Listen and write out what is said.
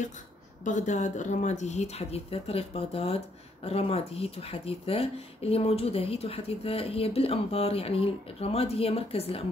بغداد الرمادي هيت حديثة، طريق بغداد الرمادي هيتو حديثة اللي موجودة هيتو حديثة هي بالأنبار، يعني الرمادي هي مركز الأنبار.